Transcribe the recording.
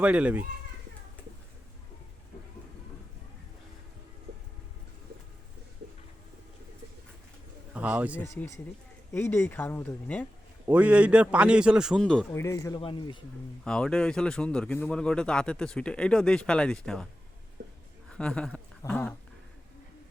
বাইরে লেবি। হ্যাঁ, হয়েছে। সিট সিট এইটাই খার মতো দিনে। ওই এইটার পানি হয়েছিল সুন্দর। ওইটাই ছিল পানি বেশি। হ্যাঁ, ওইটাই হয়েছিল সুন্দর, কিন্তু মনে কর ওইটা তো হাতেতে সুইটে, এইটাও দেশ ফেলাই দিস না আবার। হ্যাঁ।